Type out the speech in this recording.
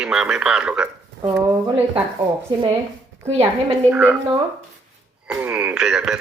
มาไม่พลาดหรอกครับ อ๋อ ก็เลยตัดออกใช่ไหม คืออยากให้มันเน้นๆเนาะ ก็อยากได้